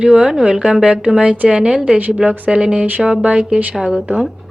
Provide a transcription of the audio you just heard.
Everyone, welcome back to my channel Deshi blog চ্যানেলে সবাইকে স্বাগতম।